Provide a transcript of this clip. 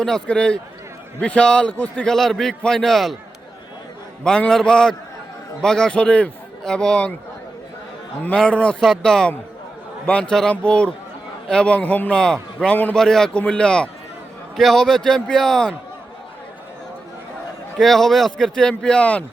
আজকের এই বিশাল কুস্তি খেলার বিগ ফাইনাল, বাংলার বাঘ বাঘা শরীফ এবং ম্যারাডোনা সাদ্দাম, বাঞ্ছারামপুর এবং হোমনা, ব্রাহ্মণবাড়িয়া, কুমিল্লা। কে হবে চ্যাম্পিয়ন? কে হবে আজকের চ্যাম্পিয়ন?